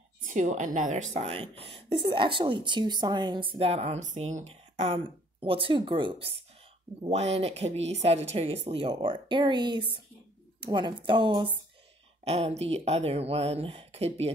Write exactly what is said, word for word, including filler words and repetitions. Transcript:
To another sign. This is actually two signs that I'm seeing. Um, well, two groups. One, it could be Sagittarius, Leo, or Aries. One of those. And the other one could be a